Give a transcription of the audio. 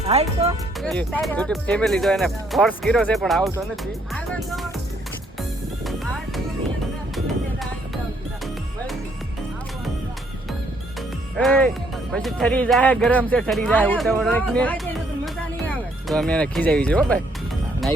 હાલ તો. YouTube family તો એને ફોર્સ કર્યો છે પણ આવતો નથી. આવે તો. એ પછી ઠરી જાય, ગરમ છે, ઠરી જાય, ઉતાવળ રાખીને. મજા નહીં આવે. તો અમે એને ખીજાવી છે હો ભાઈ. અને.